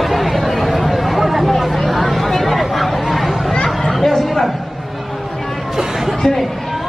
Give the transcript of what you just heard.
Ya sini Bang. Sini.